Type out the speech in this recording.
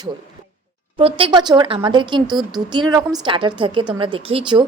ঝোল। প্রত্যেক বছর আমাদের কিন্তু 2-3 রকম স্টার্টার থাকে, তোমরা দেখেইছো।